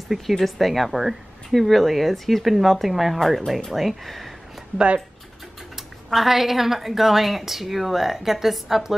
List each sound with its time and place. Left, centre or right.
0.3 s speech: centre
4.7 s speech: right
6.0 s a woman's voice: centre